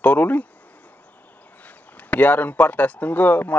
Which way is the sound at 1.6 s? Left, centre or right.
Left.